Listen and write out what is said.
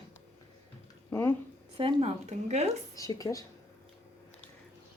Hı? Sen ne yaptın kız? Şükür.